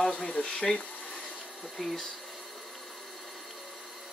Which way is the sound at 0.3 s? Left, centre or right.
Left.